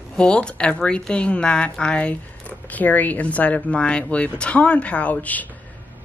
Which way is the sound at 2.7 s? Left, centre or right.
Left.